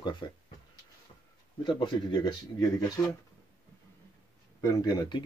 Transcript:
Καφέ. Μετά από αυτή τη διαδικασία παίρνετε ένα.